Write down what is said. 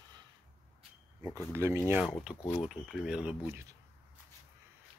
Ну, как для меня, вот такой вот он примерно будет.